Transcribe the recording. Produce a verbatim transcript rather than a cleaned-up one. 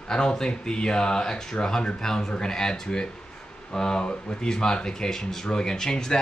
I don't think the uh, extra hundred pounds we're gonna add to it uh, with these modifications is really gonna change that.